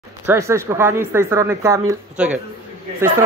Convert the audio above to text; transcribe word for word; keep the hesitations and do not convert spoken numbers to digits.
Cześć, cześć kochani, z tej strony Kamil. Poczekaj. Z tej strony.